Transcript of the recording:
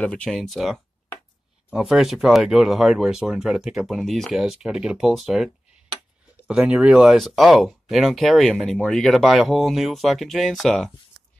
Of a chainsaw. Well, first you probably go to the hardware store and try to pick up one of these guys, try to get a pull start. But then you realize, oh, they don't carry them anymore. You got to buy a whole new fucking chainsaw.